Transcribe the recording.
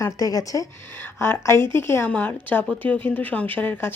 নাড়তে গেছে। আর এইদিকে আমার যাবতীয় কিন্তু সংসারের কাজ।